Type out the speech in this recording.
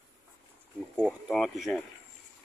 Importante, gente.